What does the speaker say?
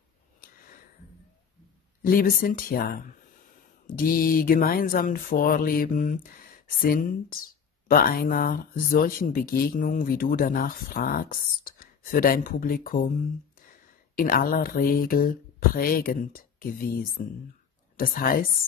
Liebe Cynthia, die gemeinsamen Vorleben sind bei einer solchen Begegnung, wie du danach fragst, für dein Publikum in aller Regel prägend gewesen. Das heißt,